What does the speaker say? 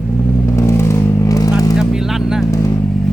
ลั่นครับมีลั่นนะ